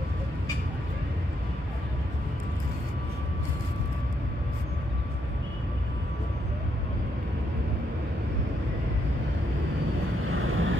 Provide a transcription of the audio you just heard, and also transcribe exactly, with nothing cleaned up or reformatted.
(no speech)